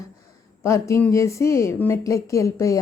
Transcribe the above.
Parking చేసి మెట్లెక్కి వెళ్ళిపోయాం.